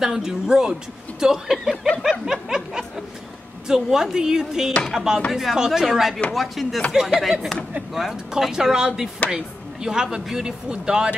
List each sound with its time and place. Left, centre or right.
0.0 s speech: centre
2.0 s snicker: centre
3.6 s speech: centre